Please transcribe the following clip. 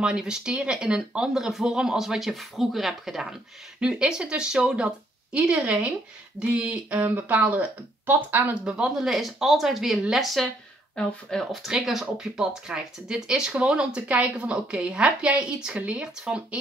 Manifesteren in een andere vorm als wat je vroeger hebt gedaan. Nu is het dus zo dat iedereen die een bepaalde pad aan het bewandelen is, altijd weer lessen of triggers op je pad krijgt. Dit is gewoon om te kijken van oké, heb jij iets geleerd van